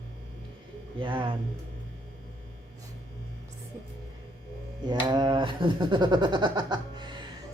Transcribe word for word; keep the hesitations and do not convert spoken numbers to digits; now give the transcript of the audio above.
Yan. Yan.